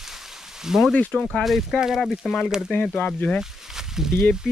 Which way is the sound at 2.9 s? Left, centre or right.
Left.